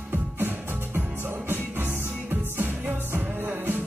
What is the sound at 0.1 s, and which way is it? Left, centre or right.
Music, right.